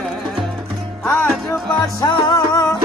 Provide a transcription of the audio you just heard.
আজ বাসা।